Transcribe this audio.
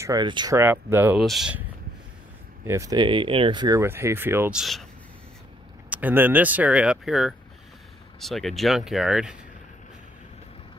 Try to trap those if they interfere with hayfields. And then this area up here, it's like a junkyard.